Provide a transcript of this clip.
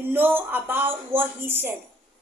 Know about what he said.